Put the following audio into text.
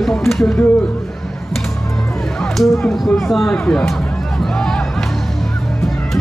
Sont plus que 2. 2 contre 5.